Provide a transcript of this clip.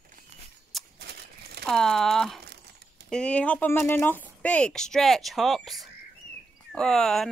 Is he hopping enough? Big stretch hops. Oh,